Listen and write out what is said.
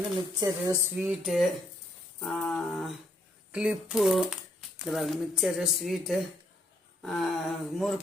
Mixture, sweet, clip. இது பாருங்க, mixture, sweet, முறுக்கு.